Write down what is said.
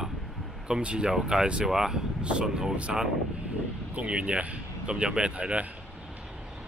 今次就介紹下信號山公園嘅，咁有咩睇呢？